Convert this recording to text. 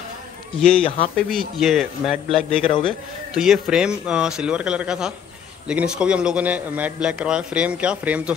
ये यहाँ पे भी ये मैट ब्लैक देख रहे होगे, तो ये frame silver colour का था, लेकिन इसको भी हम लोगों ने मैट ब्लैक करवाया। फ्रेम क्या, फ्रेम तो।